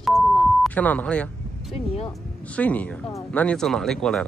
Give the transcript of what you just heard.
骗到哪里呀？遂宁。遂宁啊？那你从哪里过来的？